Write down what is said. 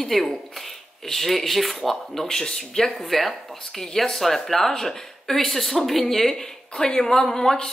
Vidéo. J'ai froid, donc je suis bien couverte parce qu'hier sur la plage, eux ils se sont baignés. Croyez-moi, moi qui